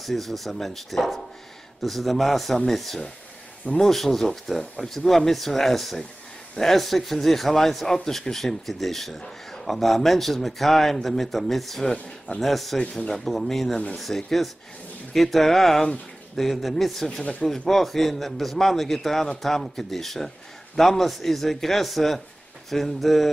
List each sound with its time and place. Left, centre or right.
0.0 s a man's voice: centre
3.6 s speech: centre
3.9 s a man's voice: centre